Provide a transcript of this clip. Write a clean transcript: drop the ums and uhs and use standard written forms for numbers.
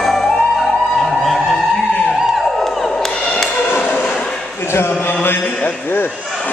All right, Miss Judy. Good job, little lady. That's good.